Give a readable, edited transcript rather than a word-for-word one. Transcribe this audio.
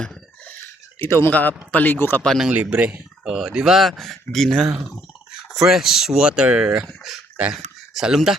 Ito, makapaligo ka pa ng libre. Oh, di ba? Ginaw. Fresh water. Ta, salom ta.